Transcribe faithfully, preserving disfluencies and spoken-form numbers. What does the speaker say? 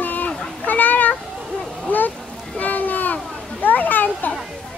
ねえ、体ぬねえねえ、どうやって。